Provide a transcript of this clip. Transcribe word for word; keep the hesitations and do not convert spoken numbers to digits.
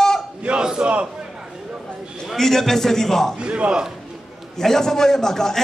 Nyonso. U D P S viva! Yaya, fo boyebaka.